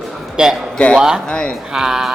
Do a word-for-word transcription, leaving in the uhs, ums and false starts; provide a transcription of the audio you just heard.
แกะ แกะ หัว ให้ หา